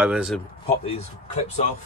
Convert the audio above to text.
And pop these clips off.